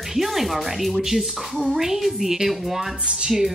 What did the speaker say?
Peeling already, which is crazy. It wants to